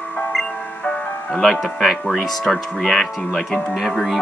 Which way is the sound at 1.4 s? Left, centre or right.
Centre.